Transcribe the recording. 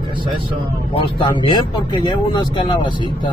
¿Qué es eso? Pues también porque llevo unas calabacitas.